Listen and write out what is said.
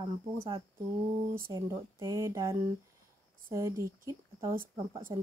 Kampung 1 sendok teh dan sedikit atau 1/4 sendok.